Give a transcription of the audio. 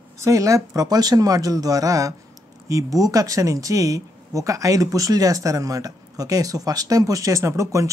So ఇలా propulsion module ద్వారా ఈ భూకక్ష నుంచి ఒక 5 పుష్లు చేస్తారనమాట. Okay, so first time push చేసినప్పుడు కొంచెం